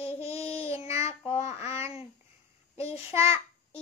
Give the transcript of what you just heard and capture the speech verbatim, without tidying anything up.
Naqan. Lisya.